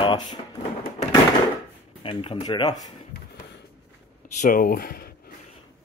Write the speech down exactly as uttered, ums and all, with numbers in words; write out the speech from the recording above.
Off and comes right off. So.